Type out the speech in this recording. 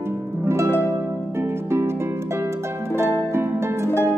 (no speech)